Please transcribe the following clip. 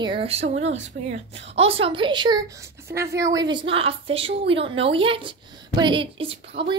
Or someone else. But yeah. Also, I'm pretty sure the FNAF Airwave is not official. We don't know yet, but it's probably.